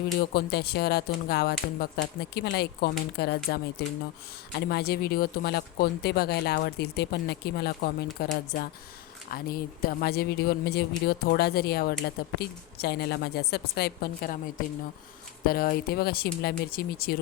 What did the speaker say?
Video कोणत्या शहरातून, गावातून बघतात, नक्की मला एक कॉमेंट करत जा मैत्रिणींनो. आणि माझे व्हिडिओ तुम्हाला कोणते बघायला आवडतील ते पण नक्की मला कॉमेंट करत जा. आणि माझे व्हिडिओ म्हणजे व्हिडिओ थोडा जरी आवडला तर प्लीज चॅनलला माझ्या सबस्क्राईब पण करा मैत्रिणींनो. तर इथे बघा, शिमला मिरची मी चिरून.